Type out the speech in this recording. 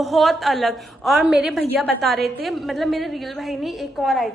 बहुत अलग। और मेरे भैया बता रहे थे, मतलब मेरे रियल भाई नहीं, एक और आए।